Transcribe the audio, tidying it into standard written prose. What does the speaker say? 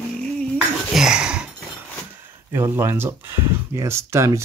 Yeah, it all lines up. Yes, damaged.